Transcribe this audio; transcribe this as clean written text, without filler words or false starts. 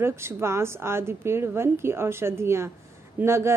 वृक्ष, बांस आदि पेड़ वन की औषधियाँ, नगर।